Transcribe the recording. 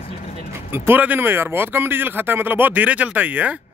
पूरा दिन में यार बहुत कम डीजल खाता है, मतलब बहुत धीरे चलता ही है।